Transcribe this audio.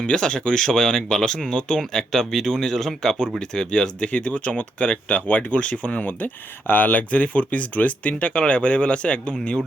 বিয়াস, আশা করি সবাই অনেক ভালো আছেন। নতুন একটা ভিডিও নিয়ে চলে আসলাম কাপড় বিডি থেকে। বিয়াস, দেখিয়ে দিব চমৎকার একটা হোয়াইট গোল্ড শিফনের মধ্যে luxury 4 piece dress. তিনটা কালার অ্যাভেলেবেল আছে, একদম নিউ।